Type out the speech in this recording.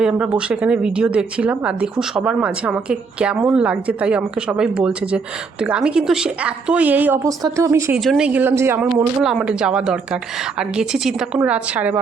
আমরা বসে এখানে ভিডিও দেখছিলাম, আর দেখুন সবার মাঝে আমাকে কেমন লাগছে, তাই আমাকে সবাই বলছে যে আমি কিন্তু এত এই অবস্থাতেও আমি সেই জন্যই গেলাম যে আমার মনে হলো আমার যাওয়া দরকার। আর গেছি চিন্তা করুন রাত 12:30।